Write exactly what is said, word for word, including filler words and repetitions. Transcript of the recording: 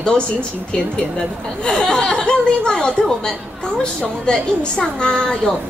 都心情甜甜的。那另外哦，对我们高雄的印象啊，有。